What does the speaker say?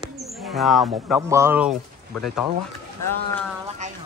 À, một đống bơ luôn. Bên đây tối quá.